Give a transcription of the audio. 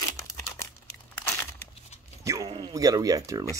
Yo, we got a reactor. Let's